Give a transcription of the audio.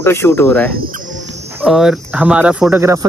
Photo shoot हो रहा है और हमारा फोटोग्राफर।